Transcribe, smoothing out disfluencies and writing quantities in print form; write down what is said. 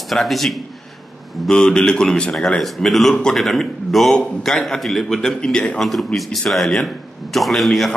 Stratégique de l'économie sénégalaise. Mais de l'autre côté tamit, doo gaañ attelé ba dem indi ay entreprises israéliennes, jox leen li nga.